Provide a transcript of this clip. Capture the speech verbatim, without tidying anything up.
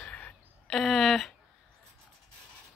Öö.